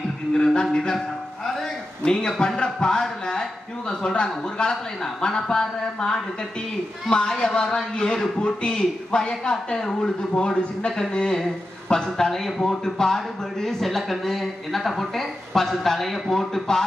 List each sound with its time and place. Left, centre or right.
0.3 s a man's voice: centre
1.5 s a sound: centre
3.8 s a man's voice: centre